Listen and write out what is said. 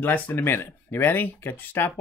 Less than a minute. You ready? Got your stopwatch?